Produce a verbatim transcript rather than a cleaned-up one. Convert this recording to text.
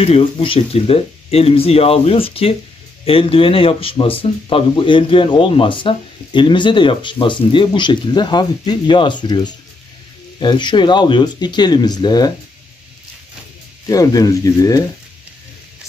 Sürüyoruz bu şekilde. Elimizi yağlıyoruz ki eldivene yapışmasın. Tabi bu eldiven olmazsa elimize de yapışmasın diye bu şekilde hafif bir yağ sürüyoruz. Evet, şöyle alıyoruz iki elimizle, gördüğünüz gibi.